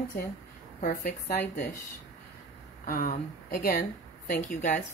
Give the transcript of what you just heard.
Perfect side dish. Again, thank you guys.